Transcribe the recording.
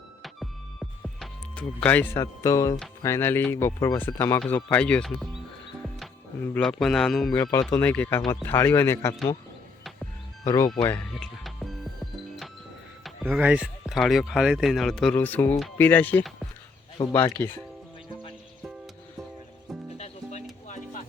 તો ગાઈસ, આજ તો ફાઇનલી બપોર પાસે તમાકુ સોપાઈ ગયો છું. બ્લોક બનાવવાનું મેળ પડતો નહીં કે એક હાથમાં થાળી હોય ને એક હાથમાં રોપ હોય એટલે. તો ગાઈસ, થાળીઓ ખાલી થઈને અડધો રોસ પી રહ્યા છીએ તો બાકી છે.